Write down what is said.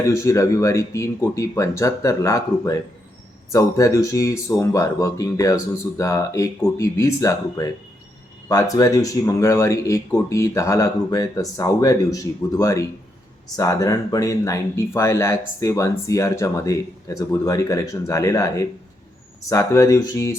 दिवशी रविवारी 3 कोटी 75 लाख रुपये, चौथ्या दिवशी सोमवार वर्किंग डे असून सुद्धा 1 कोटी 20 लाख रुपये, पाचव्या दिवशी मंगळवारी 1 कोटी 10 लाख रुपये, तर सहाव्या दिवशी बुधवारी साधारणपणे 95 लॅक्स ते 1 CRच्या मध्ये त्याचं बुधवारी कलेक्शन झालेलं आहे. सातव्या दिवशी.